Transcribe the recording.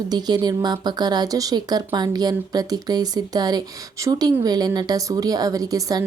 ಸುದ್ದಿಗೆ ನಿರ್ಮಾಪಕ ರಾಜಶೇಖರ್ ಪಾಂಡಿಯನ್ ಪ್ರತಿಕ್ರಿಯಿಸಿದ್ದಾರೆ. ಶೂಟಿಂಗ್ ವೇಳೆ ನಟ ಸೂರ್ಯ ಅವರಿಗೆ ಸಣ್ಣ.